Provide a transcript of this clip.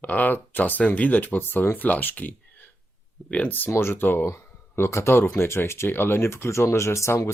A czasem widać pod stołem flaszki. Więc może to lokatorów najczęściej, ale niewykluczone, że sam.